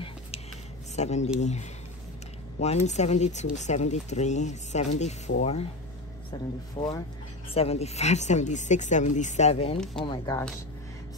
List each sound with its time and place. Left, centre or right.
0.9 s speech: left
10.0 s speech: centre